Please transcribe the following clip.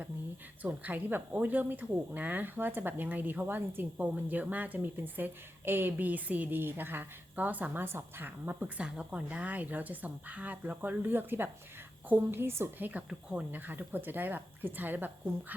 แบบนี้ ส่วนใครที่แบบโอ้ยเลือกไม่ถูกนะ ว่าจะแบบยังไงดีเพราะว่าจริงๆ โปรมันเยอะมากจะมีเป็นเซต A B C D นะคะ ก็สามารถสอบถามมาปรึกษาเราก่อนได้ เราจะสัมภาษณ์แล้วก็เลือกที่แบบคุ้มที่สุดให้กับทุกคนนะคะ ทุกคนจะได้แบบคือใช้แล้วแบบคุ้มค่า